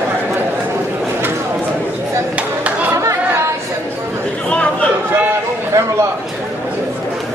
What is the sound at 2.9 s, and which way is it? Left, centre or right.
Chatter, right.